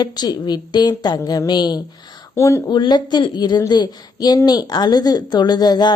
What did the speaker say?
அகற்றி விட்டேன் தங்கமே. உன் உள்ளத்தில் இருந்து என்னை அழுது தொழுததால்.